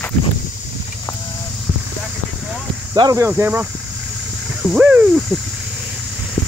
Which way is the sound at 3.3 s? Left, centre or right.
Right.